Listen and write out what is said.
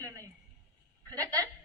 नाही. खर तर.